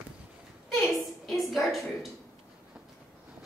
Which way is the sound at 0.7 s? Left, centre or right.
Centre.